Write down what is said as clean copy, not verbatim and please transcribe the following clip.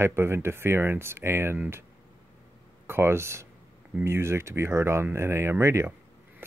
Type of interference and cause music to be heard on an AM radio.